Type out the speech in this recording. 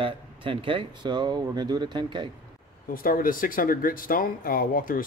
At 10K, so we're gonna do it at 10K. We'll start with a 600 grit stone, walk through a